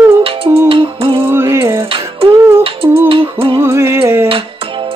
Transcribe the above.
Ooh, yeah. Ooh, yeah.